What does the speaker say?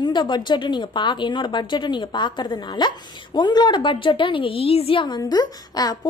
இந்த பட்ஜெட்டை நீங்கள் என்னோட பட்ஜெட்டை நீங்கள் பார்க்கறதுனால உங்களோட பட்ஜெட்டை நீங்கள் ஈஸியாக வந்து.